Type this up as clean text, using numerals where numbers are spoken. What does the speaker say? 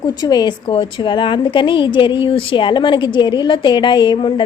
కుచ్చు వేసుకోవచ్చు కదా, అందుకని ఈ జరీ యూజ్ చేయాలి. మనకి జరీలో తేడా ఏముండదు.